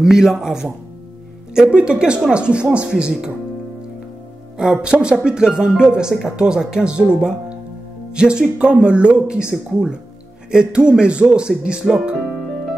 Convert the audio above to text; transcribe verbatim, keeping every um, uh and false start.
Mille ans avant. Et puis, qu'est-ce qu'on a souffrance physique? Euh, Psaume chapitre vingt-deux, verset quatorze à quinze, Zoloba, je suis comme l'eau qui s'écoule et tous mes os se disloquent.